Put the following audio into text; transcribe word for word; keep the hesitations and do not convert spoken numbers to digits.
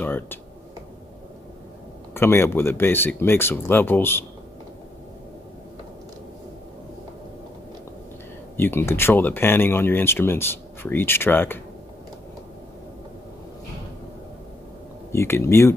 Start coming up with a basic mix of levels. You can control the panning on your instruments for each track. You can mute.